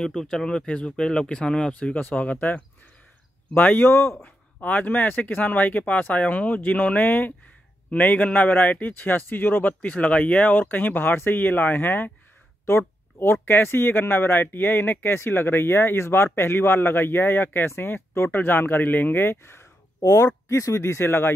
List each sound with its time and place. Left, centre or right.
0.0 s speech: centre; by 3.9 s left
3.9 s speech: left
4.2 s speech: left
9.8 s speech: left
12.6 s speech: left
20.4 s speech: left